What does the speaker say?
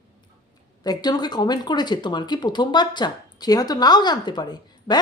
একজন ওকে কমেন্ট করেছে, তোমার কি প্রথম বাচ্চা? সে হয়তো নাও জানতে পারে।